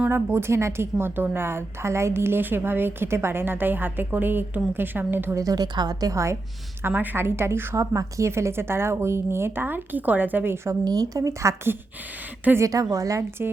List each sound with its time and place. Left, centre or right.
0.1 s a woman's voice: right
5.3 s a woman's voice: right
6.8 s a woman's voice: right
7.8 s a woman's voice: right
8.3 s a woman's voice: right
10.8 s a woman's voice: right
12.5 s a woman's voice: right